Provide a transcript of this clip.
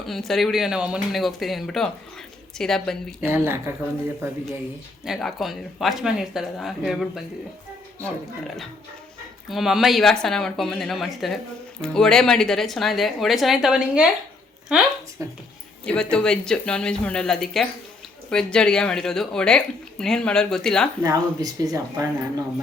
ಸರಿ ಬಿಡಿ, ನಾವು ಅಮ್ಮನ ಮನೆಗೆ ಹೋಗ್ತೀನಿ ಅಂದ್ಬಿಟ್ಟು ಸೀದಾ ಬಂದ್ವಿ. ಎಲ್ಲ ಹಾಕಕ್ಕೆ ಬಂದಿದೆಪ್ಪ ಬಿಗಿಯಾಗಿ. ಎಲ್ಲ ಹಾಕೊಂಡಿದ್ರು. ವಾಚ್ಮ್ಯಾನ್ ಇರ್ತಾರಲ್ಲ, ಹೇಳ್ಬಿಟ್ಟು ಬಂದಿದ್ವಿ. ನೋಡ್ತಾರಲ್ಲ. ನಮ್ಮಮ್ಮ ಇವಾಗ ಸ್ನಾನ ಮಾಡ್ಕೊಂಬಂದು ಏನೋ ಮಾಡ್ತಾರೆ. ವಡೆ ಮಾಡಿದ್ದಾರೆ, ಚೆನ್ನಾಗಿದೆ. ವಡೆ ಚೆನ್ನಾಗಿತ್ತವ ನಿಂಗೆ? ಹಾಂ, ಇವತ್ತು veg, non veg ಮಾಡಲ್ಲ, ಅದಕ್ಕೆ ವೆಜ್ ಅಡುಗೆ ಮಾಡಿರೋದು. ವಡೆ ಏನು ಮಾಡೋರು ಗೊತ್ತಿಲ್ಲ. ನಾವು ಬಿಸಿ ಬಿಸಿ ಅಪ್ಪ, ನಾನು, ಅಮ್ಮ.